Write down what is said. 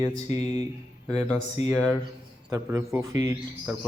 দিয়েছি রেনাসিয়ার, তারপরে প্রফিট, তারপর।